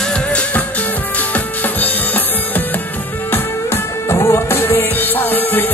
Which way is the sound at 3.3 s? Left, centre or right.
Left.